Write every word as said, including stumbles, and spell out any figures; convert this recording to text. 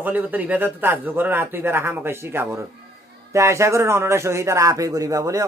হলে তোর ইবাদত তাজ্জু করে না তুই বেড়া হামাকে শিখা বড়। তাই আশা করি অনরা শহীদ আর আপে করিবা বলে।